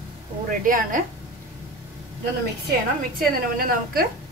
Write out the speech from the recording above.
റെഡിയാണ്. ഇതൊന്ന് മിക്സ് ചെയ്യണം. മിക്സ് ചെയ്യുന്നതിന് മുന്നേ നമുക്ക്